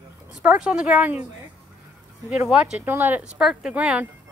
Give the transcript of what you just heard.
Sparks on the ground. You gotta watch it. Don't let it spark the ground.